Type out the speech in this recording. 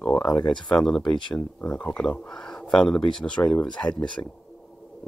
Or alligator found on a beach in crocodile found on the beach in Australia with its head missing.